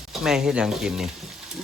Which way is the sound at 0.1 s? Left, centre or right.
Centre.